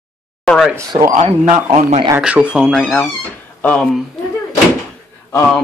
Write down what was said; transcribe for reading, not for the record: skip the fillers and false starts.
Alright, so I'm not on my actual phone right now.